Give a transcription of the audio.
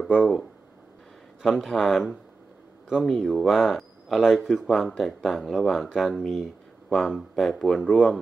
คำถาม ก็มีอยู่ว่าอะไรคือความแตกต่างระหว่างการมีความแปรปรวนร่วม